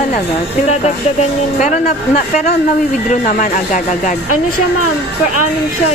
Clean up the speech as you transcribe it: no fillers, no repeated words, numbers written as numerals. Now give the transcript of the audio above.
Talaga? Sure ka? Dadagdagan yun, ma'am. Pero nawi-withdraw naman agad-agad. Ano siya, ma'am? Per annum siya.